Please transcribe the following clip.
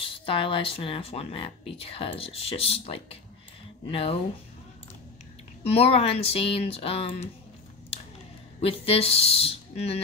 Stylized FNAF 1 map because it's just like, no. More behind the scenes, with this in the